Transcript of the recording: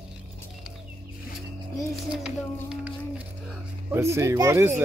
This is the one. Let's see, what is